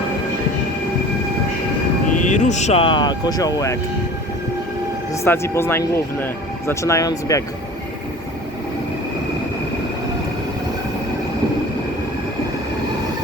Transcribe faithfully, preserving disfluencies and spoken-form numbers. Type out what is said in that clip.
I rusza koziołek ze stacji Poznań Główny, zaczynając bieg.